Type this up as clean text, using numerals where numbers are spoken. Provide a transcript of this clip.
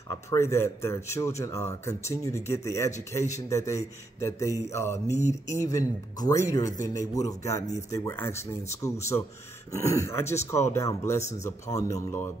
I pray that their children continue to get the education that they need, even greater than they would have gotten if they were actually in school. So I just call down blessings upon them, Lord.